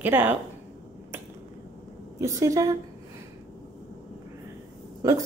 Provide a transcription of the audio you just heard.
It out. You see that? Looks